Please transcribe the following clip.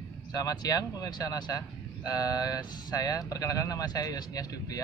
Selamat siang pemirsa NASA. Saya perkenalkan, nama saya Yosnias Dubria.